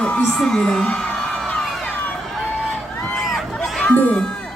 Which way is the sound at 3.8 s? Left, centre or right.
Left.